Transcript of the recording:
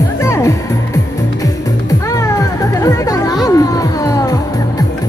多謝。啊，多謝多謝大人。